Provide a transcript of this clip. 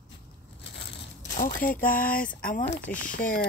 Okay, guys, I wanted to share.